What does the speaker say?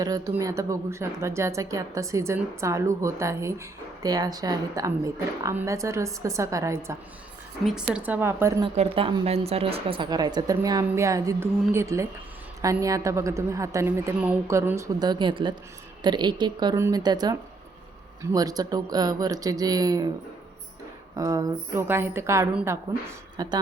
तर तुम्ही आता बघू शकता, ज्याचा की आत्ता सीझन चालू होत आहे ते असे आहेत आंबे. तर आंब्याचा रस कसा करायचा, मिक्सरचा वापर न करता आंब्यांचा रस कसा करायचा. तर मी आंबे आधी धुवून घेतलेत आणि आता बघा तुम्ही हाताने मी ते मऊ करूनसुद्धा घेतलेत. तर एक एक करून मी त्याचं वरचं टोक, वरचे जे टोक आहे ते काढून टाकून आता.